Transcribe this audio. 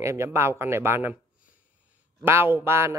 Em dám bao con này 3 năm. Bao 3 năm.